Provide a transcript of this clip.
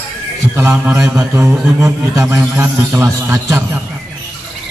Setelah murai batu umum kita mainkan di kelas kacer.